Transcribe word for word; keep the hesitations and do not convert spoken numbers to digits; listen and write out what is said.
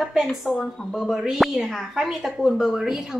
ก็เป็นโซนของ Burberry นะคะฝ้ายมีตระกูล Burberry ทั้ง